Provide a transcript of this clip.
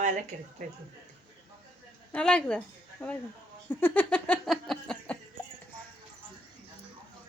நல்லா இருக்குதா? நல்லா இருக்குதா?